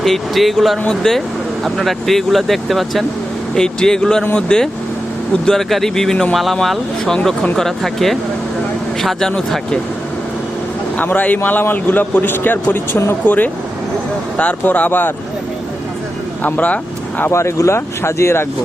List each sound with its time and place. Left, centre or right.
0.0 s a man's voice: centre
7.0 s a man's voice: centre
10.9 s a man's voice: left
13.2 s a man's voice: left
16.4 s speech: left
17.3 s speech: left